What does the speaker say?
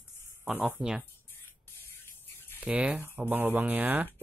On off-nya. Oke, lubang-lubangnya.